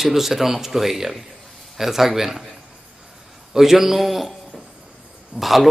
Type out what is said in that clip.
ছিল সেটা নষ্ট হয়ে যাবে, এটা থাকবে না। ওই জন্য ভালো।